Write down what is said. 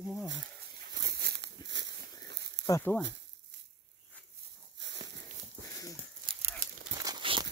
Pơh tuan.